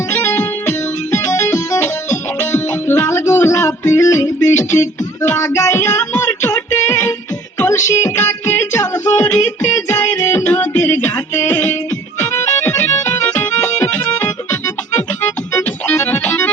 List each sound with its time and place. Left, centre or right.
0.1 s music: left
15.9 s music: left